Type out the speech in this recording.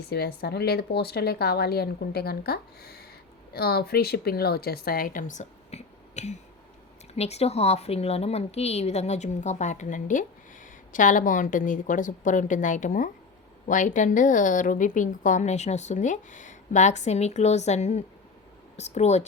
తీసివేస్తాను. లేదా పోస్టలే కావాలి అనుకుంటే కనుక ఫ్రీ షిప్పింగ్లో వచ్చేస్తాయి items. Next half రింగ్లోనే మనకి ఈ విధంగా జుమ్కా ప్యాటర్న్ అండి. చాలా బాగుంటుంది. ఇది కూడా సూపర్ ఉంటుంది item. White and ruby pink combination వస్తుంది. Back semi close and screw.